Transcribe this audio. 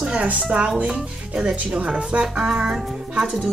It has styling. It lets you know how to flat iron, how to do